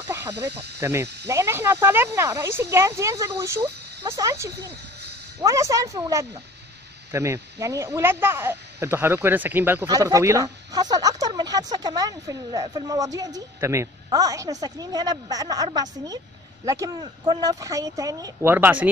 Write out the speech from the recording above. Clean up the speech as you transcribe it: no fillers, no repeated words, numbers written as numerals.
حضرتك. تمام. لأن إحنا طالبنا رئيس الجهاز ينزل ويشوف، ما سالش فينا ولا سال في ولادنا. تمام. يعني ولادنا. انتوا حضراتكم هنا ساكنين بقالكم فترة طويلة؟ حصل أكتر من حادثه كمان في المواضيع دي. تمام. إحنا ساكنين هنا بقالنا 4 سنين، لكن كنا في حي تاني. و4 سنين.